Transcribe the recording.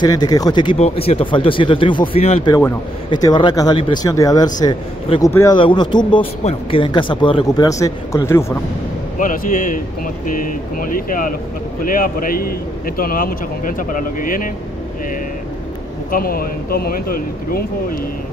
Excelente que dejó este equipo, es cierto, faltó, es cierto, el triunfo final, pero bueno, este Barracas da la impresión de haberse recuperado algunos tumbos. Bueno, queda en casa poder recuperarse con el triunfo, ¿no? Bueno, sí, como le dije a tus colegas, por ahí esto nos da mucha confianza para lo que viene. Buscamos en todo momento el triunfo y